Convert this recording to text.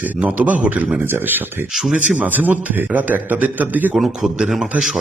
নতবা hotel ম্যানেজারের সাথে। শুনেছি মাঝে মধ্যে রাত 1টা 1:30টার দিকে কোনো খদ্দেরের মাথায়।